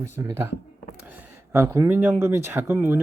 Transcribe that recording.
있습니다. 국민연금이 자금 운용.